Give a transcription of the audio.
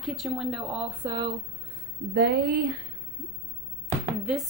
Kitchen window also. This